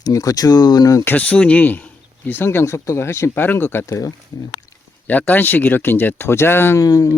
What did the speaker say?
이 고추는 겨순이 이 성장 속도가 훨씬 빠른 것 같아요. 약간씩 이렇게 이제 도장.